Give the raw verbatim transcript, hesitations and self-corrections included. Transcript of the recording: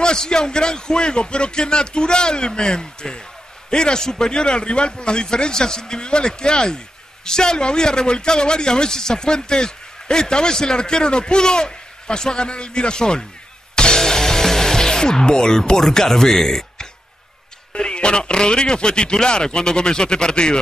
No hacía un gran juego, pero que naturalmente era superior al rival por las diferencias individuales que hay. Ya lo había revolcado varias veces a Fuentes. Esta vez el arquero no pudo, pasó a ganar el Mirasol. Fútbol por Carve. Bueno, Rodríguez fue titular cuando comenzó este partido.